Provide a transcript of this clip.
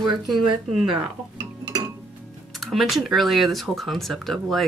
Working with now. I mentioned earlier this whole concept of like